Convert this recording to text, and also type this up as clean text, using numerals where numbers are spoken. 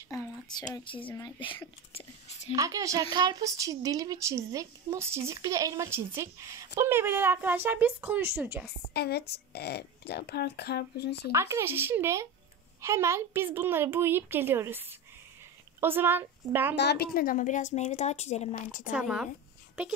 Evet, şöyle çizdim arkadaşlar. Arkadaşlar karpuz dilimi çizdik, muz çizdik, bir de elma çizdik. Bu meyveleri arkadaşlar biz konuşturacağız. Evet. Bir de pardon, karpuzun şeyini. Arkadaşlar şimdi hemen biz bunları boyayıp geliyoruz. O zaman ben daha bitmedi ama biraz meyve daha çizelim bence daha Tamam. iyi. Peki.